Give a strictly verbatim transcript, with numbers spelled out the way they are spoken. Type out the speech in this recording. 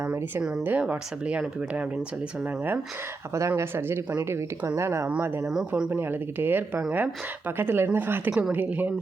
Medicine வந்து வாட்ஸ்அப்லேயே அனுப்பிவிடுறேன் அப்படின்னு சொல்லி சொன்னாங்க. அப்போ தாங்க சர்ஜரி பண்ணிவிட்டு வீட்டுக்கு வந்தால் நான் அம்மா தினமும் ஃபோன் பண்ணி அழுதுகிட்டே இருப்பாங்க, பக்கத்தில் இருந்து பார்த்துக்க முடியலையேன்னு.